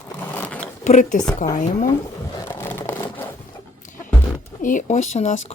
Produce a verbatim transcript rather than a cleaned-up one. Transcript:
Притискаємо. І ось у нас.